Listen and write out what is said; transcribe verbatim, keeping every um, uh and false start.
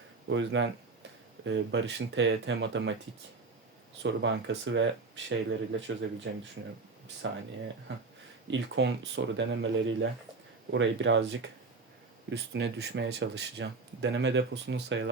O yüzden e, Barış'ın T Y T matematik soru Bankası ve şeyleriyle çözebileceğimi düşünüyorum. Bir saniye. Heh. İlk on soru denemeleriyle orayı birazcık üstüne düşmeye çalışacağım. Deneme deposunun sayılar